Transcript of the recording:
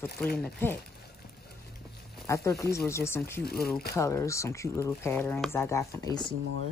For 3 in the pack. I thought these were just some cute little colors, some cute little patterns I got from AC Moore.